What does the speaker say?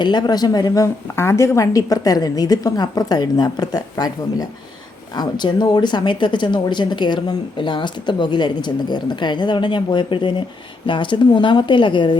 എല്ലാ പ്രാവശ്യം വരുമ്പം ആദ്യമൊക്കെ വണ്ടി ഇപ്പുറത്തായിരുന്നു ഇരുന്നത്, ഇതിപ്പം അപ്പുറത്താണ് ഇടുന്നത്, അപ്പുറത്തെ പ്ലാറ്റ്ഫോമിലാണ്. ചെന്ന് ഓടി സമയത്തൊക്കെ ചെന്ന് ഓടി ചെന്ന് കയറുമ്പം ലാസ്റ്റത്തെ ബോഗിയിലായിരിക്കും ചെന്ന് കയറുന്നത്. കഴിഞ്ഞ തവണ ഞാൻ പോയപ്പോഴത്തേന് ലാസ്റ്റത്തെ മൂന്നാമത്തേലാണ് കയറിയത്.